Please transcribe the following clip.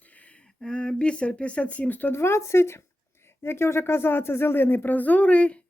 Бісер 57-120. Як я вже казала, це зелений прозорий.